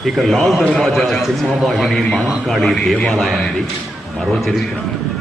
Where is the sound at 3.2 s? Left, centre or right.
Centre.